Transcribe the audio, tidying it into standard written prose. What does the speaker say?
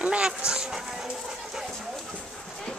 Max.